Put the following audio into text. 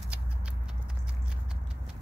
(no speech)